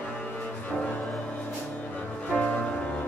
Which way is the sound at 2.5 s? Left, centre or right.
Centre.